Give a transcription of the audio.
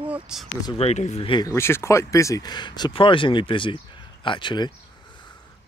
What? There's a road over here, which is quite busy. Surprisingly busy, actually.